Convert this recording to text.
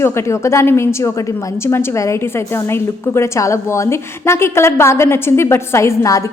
ఒకటి, ఒకదాన్ని మించి ఒకటి మంచి మంచి వెరైటీస్ అయితే ఉన్నాయి. లుక్ కూడా చాలా బాగుంది. నాకు ఈ కలర్ బాగా నచ్చింది, బట్ సైజ్ నాది.